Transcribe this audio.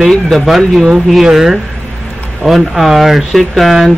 The value here on our second